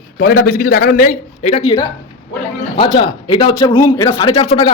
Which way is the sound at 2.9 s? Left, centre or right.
Centre.